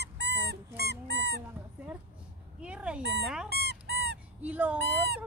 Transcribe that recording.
Para que sea bien y lo puedan hacer y rellenar. Y lo otro.